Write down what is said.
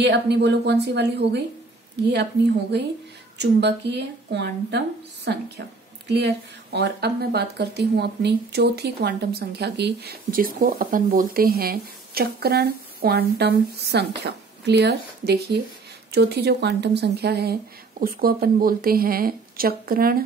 ये अपनी बोलो कौन सी वाली हो गई, ये अपनी हो गई चुंबकीय क्वांटम संख्या। क्लियर। और अब मैं बात करती हूँ अपनी चौथी क्वांटम संख्या की, जिसको अपन बोलते हैं चक्रण क्वांटम संख्या। क्लियर। देखिए चौथी जो क्वांटम संख्या है उसको अपन बोलते हैं चक्रण।